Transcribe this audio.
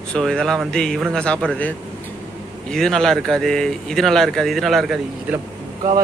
So இதெல்லாம் வந்து இவனுங்க சாப்பிட்றது. இது நல்லா இருக்காது, இது நல்லா இருக்காது, இது நல்லா இருக்காது. இதில் முக்கால்வாசி.